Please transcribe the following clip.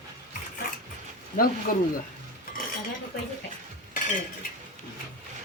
નખું કરવું છે. કોઈ દેખાય.